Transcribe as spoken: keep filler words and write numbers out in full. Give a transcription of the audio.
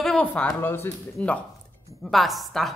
Dovevo farlo, no, basta.